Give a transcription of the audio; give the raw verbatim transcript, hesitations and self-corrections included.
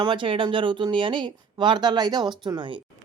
జమ చేయడం జరుగుతుంది అని వార్తలు అయితే వస్తున్నాయి.